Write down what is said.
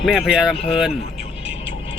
แม่พญาลำเพลิน